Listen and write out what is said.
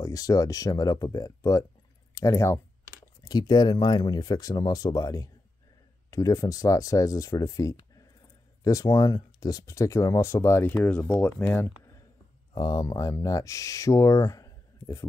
You still had to shim it up a bit. But anyhow, keep that in mind when you're fixing a muscle body. Two different slot sizes for the feet. This one, this particular muscle body here is a Bulletman. I'm not sure if it